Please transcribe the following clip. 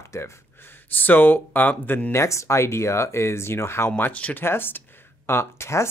So the next idea is, you know, how much to test. Test.